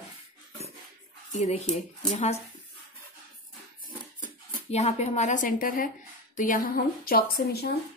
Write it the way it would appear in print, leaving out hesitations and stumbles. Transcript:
ये देखिए यहाँ पे हमारा सेंटर है, तो यहाँ हम चौक से निशान।